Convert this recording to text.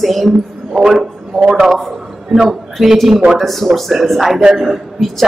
Same old mode of, creating water sources. Either we